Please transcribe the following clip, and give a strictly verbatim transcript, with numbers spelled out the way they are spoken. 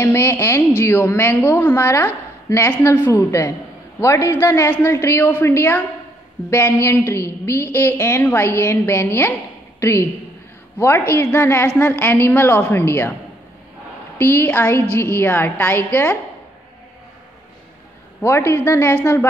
M A N G O, mango हमारा national fruit है। What is the national tree of India? Banyan tree, B A N Y N, banyan tree. What is the national animal of India? T I G E R, tiger. What is the national